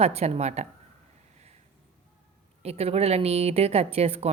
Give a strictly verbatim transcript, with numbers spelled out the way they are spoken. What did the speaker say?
ఖర్చు అనమాట. ఇక్కడ కూడా ఇలా నీట్గా కట్ చేసుకోండి.